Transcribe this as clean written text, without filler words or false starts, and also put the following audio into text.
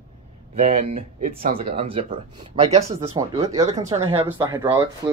then it sounds like an unzipper. My guess is this won't do it. The other concern I have is the hydraulic fluid.